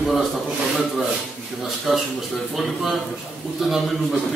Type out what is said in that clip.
Στα πρώτα μέτρα και να σκάσουμε στα υπόλοιπα, ούτε να μείνουμε.